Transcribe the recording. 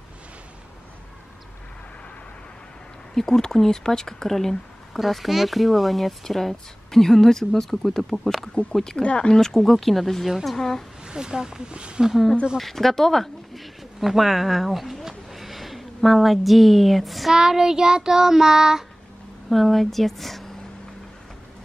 И куртку не испачкай, Каролин. Краска не акриловая, не отстирается. У нее носит нос какой-то похож, как у котика. Да. Немножко уголки надо сделать. Ага, вот так вот. Угу. Готово? Вау. Молодец. Кару, я дома. Молодец.